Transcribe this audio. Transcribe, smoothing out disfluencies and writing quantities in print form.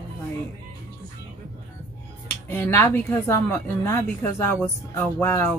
Like, and not because I was a wild.